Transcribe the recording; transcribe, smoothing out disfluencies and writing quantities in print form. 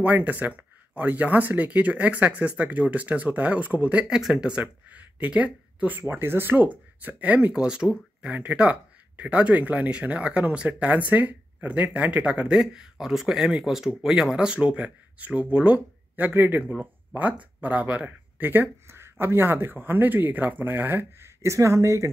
Y intercept, और यहाँ से लेके जो एक्स एक्सिस तक जो डिस्टेंस होता है उसको बोलते हैं एक्स इंटरसेप्ट, ठीक है। तो what is a slope? So m equals to tan theta. Theta जो इंक्लाइनेशन है, अगर हम उसे टैन से कर दें, टैन थीटा कर दें और उसको m equals to, वही हमारा स्लोप है, स्लोप बोलो या ग्रेडियंट बोलो, बात बराबर है, ठीक है। अब यहाँ देखो हमने जो ये ग्राफ बनाया है इसमें हमने एक